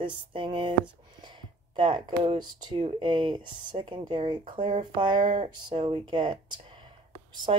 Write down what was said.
this thing is. That goes to a secondary clarifier, so we get recycled.